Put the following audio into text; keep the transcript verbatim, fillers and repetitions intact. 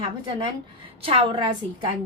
เพราะฉะนั้นชาวราศีกัน